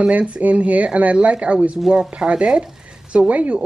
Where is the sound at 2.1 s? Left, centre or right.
Centre.